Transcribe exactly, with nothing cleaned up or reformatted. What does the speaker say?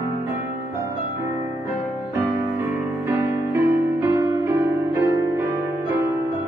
(no speech)